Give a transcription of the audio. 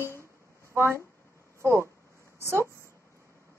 3, 1, 4. So